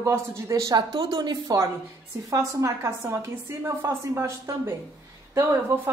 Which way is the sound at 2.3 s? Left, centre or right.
Right.